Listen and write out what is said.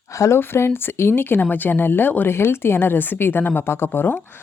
Hello friends, இன்றைக்கி நம்ம சேனலில் ஒரு ஹெல்த்தியான ரெசிபி தான் நம்ம பார்க்க போகிறோம்.